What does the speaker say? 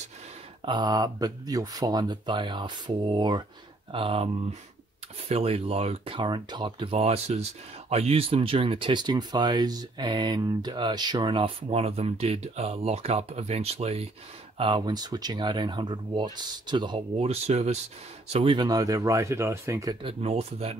But you'll find that they are for fairly low current type devices. I used them during the testing phase, and sure enough, one of them did lock up eventually when switching 1800 watts to the hot water service. So even though they're rated, I think, at north of that